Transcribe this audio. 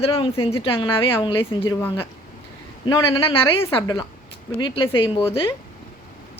தடவை அவங்க செஞ்சுட்டாங்கனாவே அவங்களே செஞ்சுருவாங்க. இன்னொன்று என்னென்னா நிறைய சாப்பிடலாம். வீட்டில் செய்யும்போது.